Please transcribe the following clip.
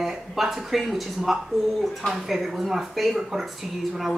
Buttercream, which is my all-time favorite. It was my favorite products to use when I